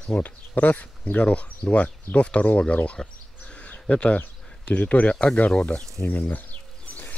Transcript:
Вот, раз, горох, два, до второго гороха. Это территория огорода именно.